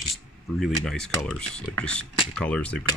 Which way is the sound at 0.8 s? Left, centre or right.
Centre.